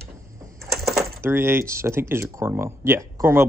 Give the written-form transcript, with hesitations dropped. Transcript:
3/8. I think these are Cornwell. Yeah, Cornwell.